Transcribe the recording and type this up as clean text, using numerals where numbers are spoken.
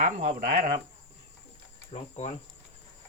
ามหอบได้นะครับ ลองก่อน